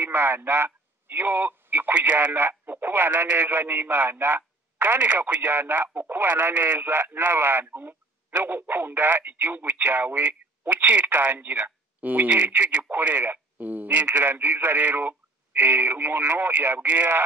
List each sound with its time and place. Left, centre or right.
0.0 s speech: right
12.9 s speech: right